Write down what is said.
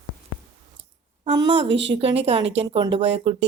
അമ്മ വിഷുക്കണി കാണിക്കാൻ കൊണ്ടുപോയ കുട്ടി.